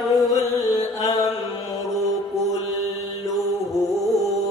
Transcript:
الأمر كله.